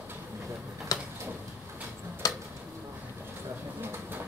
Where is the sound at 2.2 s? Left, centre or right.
Left.